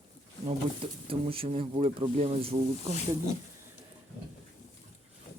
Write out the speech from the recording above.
Мабуть, тому що в них були проблеми з желудком тоді.